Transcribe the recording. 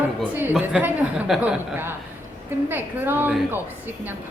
무거워. 그렇지, 내 삶이 무거우니까. 근데 그런 거 없이 그냥.